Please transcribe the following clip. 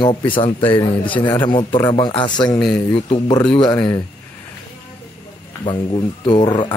Ngopi santai nih. Di sini ada motornya Bang Aseng nih, YouTuber juga nih. Bang Guntur,